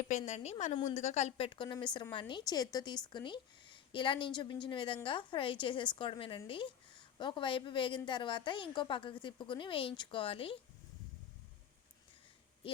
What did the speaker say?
అయిపోయిందండి. మనం ముందుగా కలిపి పెట్టుకున్న మిశ్రమాన్ని చేత్తో తీసుకుని ఇలా నేను చూపించిన విధంగా ఫ్రై చేసేసుకోవడమేనండి. ఒకవైపు వేగిన తర్వాత ఇంకో పక్కకు తిప్పుకుని వేయించుకోవాలి.